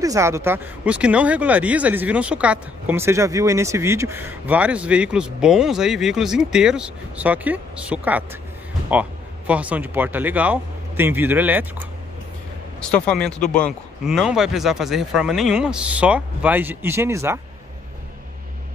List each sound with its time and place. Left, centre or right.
0.0 s speech: centre
9.5 s speech: centre
12.9 s speech: centre